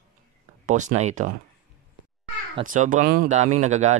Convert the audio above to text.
post na ito. At sobrang daming nagagalit.